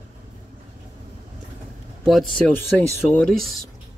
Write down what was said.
Pode ser os sensores.